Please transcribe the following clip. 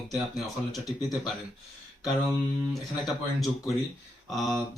মধ্যে আপনি অফার লেটারটি পেতে পারেন। কারণ এখানে একটা পয়েন্ট যোগ করি।